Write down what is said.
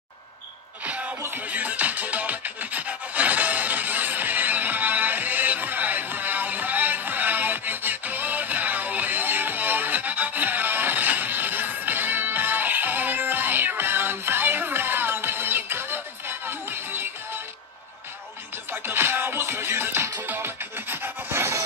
Just like the flowers, girl, you the truth with all that good.